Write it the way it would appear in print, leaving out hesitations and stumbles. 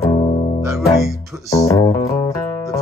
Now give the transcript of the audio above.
That really puts the